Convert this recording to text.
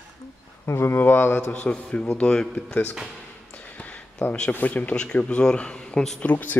Вимивали то все під водою, під тиском. Там ще потім трошки обзор конструкції.